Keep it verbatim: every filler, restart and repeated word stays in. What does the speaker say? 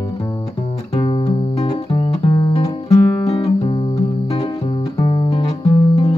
(no speech)